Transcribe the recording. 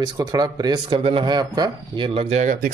इसको थोड़ा प्रेस कर देना है आपका, ये लग जाएगा। देख।